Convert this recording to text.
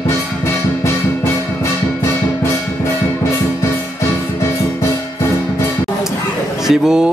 Sibu.